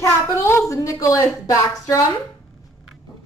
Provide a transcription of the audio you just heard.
Capitals, Nicklas Backstrom.